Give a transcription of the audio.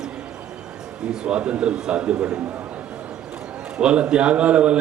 ఈ స్వాతంత్రం సాధ్యపడింది. వాళ్ళ త్యాగాల వల్ల.